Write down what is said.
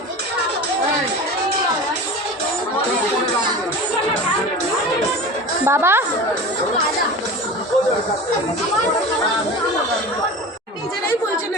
বাবা। নিজেরাই বলছে।